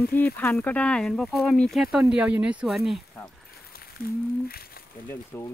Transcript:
ที่พันก็ได้มันเพราะว่ามีแค่ต้นเดียวอยู่ในสวนนี่ ครับ เป็นเรื่องสูง